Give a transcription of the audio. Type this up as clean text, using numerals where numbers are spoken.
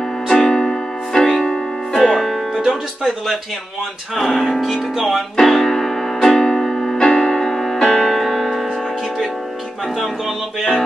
2, 3, 4. But don't just play the left hand one time. Keep it going. 1, 2. I keep my thumb going a little bit.